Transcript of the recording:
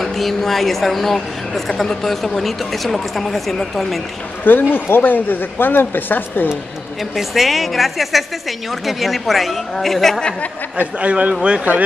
Continua y estar uno rescatando todo esto bonito, eso es lo que estamos haciendo actualmente. Tú eres muy joven, ¿desde cuándo empezaste? Empecé gracias a este señor que viene por ahí. Ahí va el buen Javier.